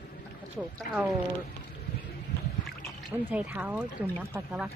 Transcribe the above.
กระถูกก็เอา ต้นไชเท้าจุ่มน้ำปัสสาวะ